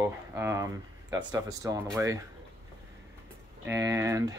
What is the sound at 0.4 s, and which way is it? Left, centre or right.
Speech, centre.